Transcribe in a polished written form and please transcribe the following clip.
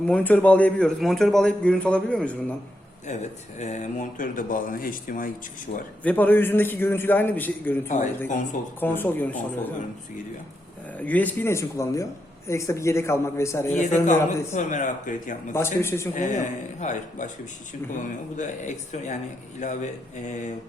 Monitörü bağlayabiliyoruz. Monitörü bağlayıp görüntü alabiliyor muyuz bundan? Evet. Monitör de bağlanan HDMI çıkışı var. Web arayüzündeki görüntüyle aynı bir şey görüntü mü Hayır, alıyor? konsol Konsol görüntüsü alıyor, değil mi? Görüntüsü geliyor. USB ne için kullanılıyor? Ekstra bir yedek almak vesaire ya da firmware Yedek almak, update. Firmware upgrade yapmak için. Başka bir şey için kullanılıyor mu? Hayır, başka bir şey için kullanılmıyor. Bu da ekstra, yani ilave.